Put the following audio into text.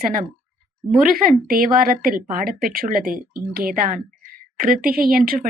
முருகன் தேவாரத்தில் பாடப்பெற்றுள்ளது இங்கேதான். கிருத்திகையன்று.